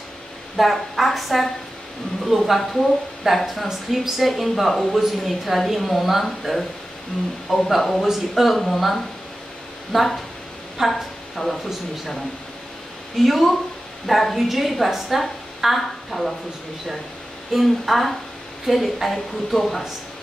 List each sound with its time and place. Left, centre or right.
0.6 s a woman's voice: centre
8.5 s speech: centre
9.9 s a woman's voice: centre
11.4 s speech: centre
13.2 s speech: centre
17.5 s speech: centre
19.1 s speech: centre